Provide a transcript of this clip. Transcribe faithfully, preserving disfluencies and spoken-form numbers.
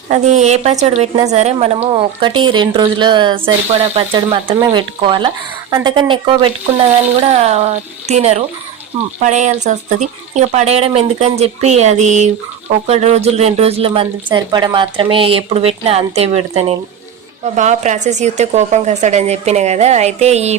అది ఏ పచ్చడి పెట్టినా సరే మనము ఒకటి రెండు రోజుల సరిపడా పచ్చడి మాత్రమే పెట్టుకోవాలా. అంతకన్నా ఎక్కువ పెట్టుకున్నా కానీ కూడా తినరు, పడేయాల్సి వస్తుంది. ఇక పడేయడం ఎందుకని చెప్పి అది ఒక రోజులు రెండు రోజుల మంది సరిపడా మాత్రమే ఎప్పుడు పెట్టినా అంతే పెడతా నేను. మా బావ ప్రాసెస్ చూస్తే కోపం వస్తాడని చెప్పిన కదా, అయితే ఈ.